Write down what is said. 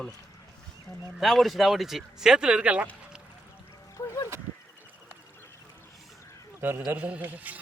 தான் ஓடிச்சு, தான் ஓடிச்சு. சேத்துல இருக்கலாம். தரு தரு தரு தரு.